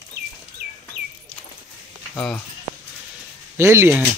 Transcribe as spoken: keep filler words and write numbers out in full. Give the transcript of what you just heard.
हाँ, ये लिए हैं।